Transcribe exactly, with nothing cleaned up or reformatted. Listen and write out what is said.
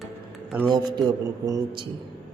আমি অ্যাপসটি ওপেন করে নিচ্ছি।